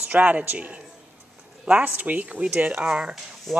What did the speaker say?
Strategy. Last week we did our